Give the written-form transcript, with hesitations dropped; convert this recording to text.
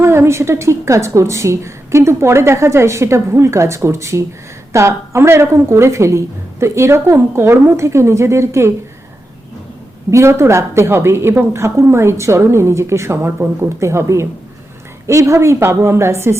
হয় আমি সেটা ঠিক কাজ করছি, কিন্তু পরে দেখা যায় সেটা ভুল কাজ করছি। তা আমরা এরকম করে ফেলি। তো এরকম কর্ম থেকে নিজেদেরকে বিরত রাখতে হবে এবং ঠাকুর মায়ের চরণে নিজেকে সমর্পণ করতে হবে। এইভাবেই পাবো আমরা শ্রী।